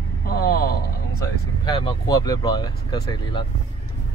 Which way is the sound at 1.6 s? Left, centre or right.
Centre.